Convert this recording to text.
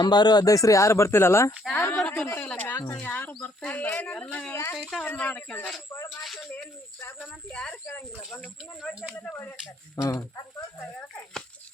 Number ಅಧ್ಯಕ್ಷರು ಯಾರು ಬರ್ತಿಲ್ಲಲ್ಲ? ಯಾರು ಬರ್ತಿಲ್ಲ ಮ್ಯಾಗ, ಯಾರು ಬರ್ತಾ ಇಲ್ಲ. ಎಲ್ಲ ವ್ಯವಸ್ಥೆ ಐತೆ, ಅವ್ರು ಮಾಡ್ಕೊಂಡಾರ. ಪ್ರಾಬ್ಲಮ್ ಅಂತ ಯಾರು ಕೇಳಂಗಿಲ್ಲ, ಬಂದು ಸುಮ್ಮನೆ ನೋಡ್ಕೊಂಡ್ರೆ ಓಡಾಡ್ತಾರೆ.